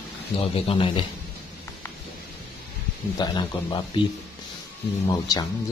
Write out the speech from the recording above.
Rồi về con này đây, hiện tại là còn 3 pin, nhưng màu trắng.